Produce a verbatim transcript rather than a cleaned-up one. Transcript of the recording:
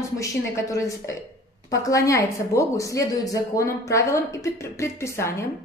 С мужчиной, который поклоняется Богу, следует законам, правилам и предписаниям.